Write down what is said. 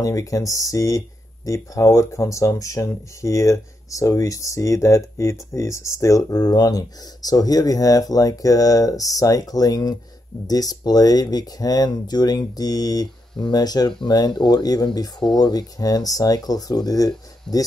We can see the power consumption here, so we see that it is still running. So here we have like a cycling display. We can, during the measurement or even before, we can cycle through the